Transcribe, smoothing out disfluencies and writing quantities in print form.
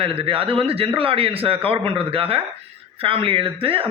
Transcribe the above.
இழுத்துட்டு அது வந்து ஜென்ரல் ஆடியன்ஸை கவர் பண்ணுறதுக்காக ஃபேமிலி இழுத்து.